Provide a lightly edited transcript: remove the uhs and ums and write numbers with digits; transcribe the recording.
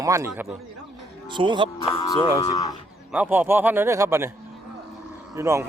มาณนี้ครับนี่ สูงครับสูง110มาพอพันเลยครับบัดนี้ พี่น้อง